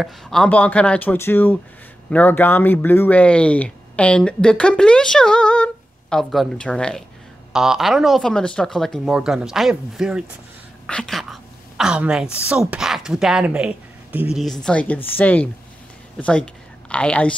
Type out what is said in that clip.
On Bankai 922, Noragami Blu-ray, and the completion of Gundam Turn A. I don't know if I'm going to start collecting more Gundams. I got, oh man, so packed with anime DVDs. It's like insane. It's like I